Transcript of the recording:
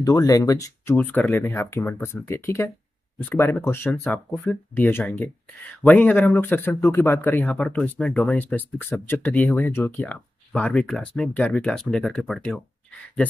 दो language choose कर लेने हैं आपकी मनपसंद के, ठीक है। उसके बारे में क्वेश्चंस आपको फिर दिए जाएंगे। वहीं अगर हम लोग सेक्शन 2 की बात करें यहाँ पर, तो इसमें domain specific subject दिए हुए हैं जो कि आप 12वीं क्लास में, 11वीं क्लास में लेकर के पढ़ते हो। जैसे।